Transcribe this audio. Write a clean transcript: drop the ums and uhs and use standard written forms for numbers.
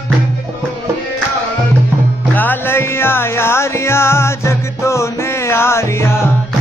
ला लईयां यारियां जग तो न्यारियां।